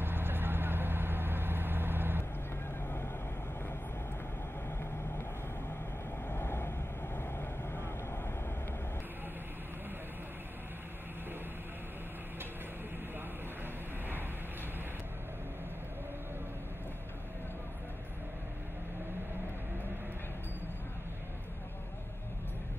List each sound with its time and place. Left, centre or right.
0.0 s vehicle: right
6.2 s vehicle: left